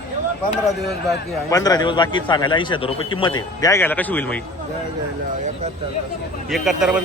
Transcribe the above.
15 दिवस बाकी आहे. 15 दिवस बाकी. सांगायला 80,000 रुपये किंमत आहे. द्या घ्यायला कशी होईल मग? द्या घ्यायला 71. 71.